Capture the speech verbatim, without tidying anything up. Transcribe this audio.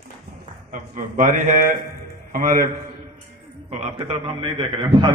अब बारी है हमारे, आपकी तरफ हम नहीं देख रहे हैं।